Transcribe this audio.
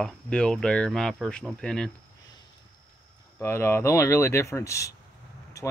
build there, in my personal opinion. But the only really difference between